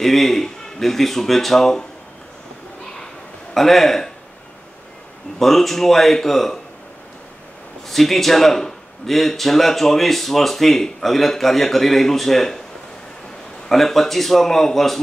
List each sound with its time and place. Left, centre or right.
0.0 s a man's voice: centre
3.5 s a man's voice: centre
5.4 s a man's voice: centre
7.9 s a man's voice: centre
13.7 s a man's voice: centre